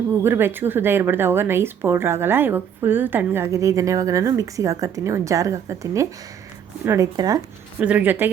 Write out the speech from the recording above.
ಉಗುರು ಬೆಚ್ಚಗೂ ಸುಧಾ ಇರಬಾರ್ದು, ಅವಾಗ ನೈಸ್ ಪೌಡ್ರ್ ಆಗಲ್ಲ. ಇವಾಗ ಫುಲ್ ತಣ್ಣಗಾಗಿದೆ. ಇದನ್ನು ಇವಾಗ ನಾನು ಮಿಕ್ಸಿಗೆ ಹಾಕತ್ತೀನಿ, ಒಂದು ಜಾರ್ಗೆ ಹಾಕತ್ತೀನಿ ನೋಡಿ ಈ ಥರ. ಇದ್ರ ಜೊತೆಗೆ.